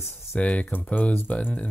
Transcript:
Say compose button.